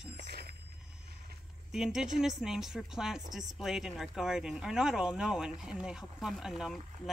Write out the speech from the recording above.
The Indigenous names for plants displayed in our garden are not all known in the Hkwam'anam